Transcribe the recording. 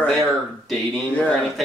They're dating or anything.